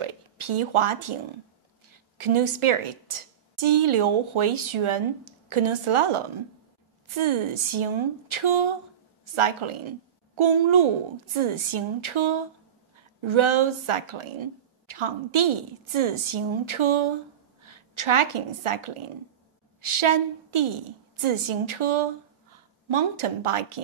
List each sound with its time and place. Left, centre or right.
0.0 s a woman's voice: right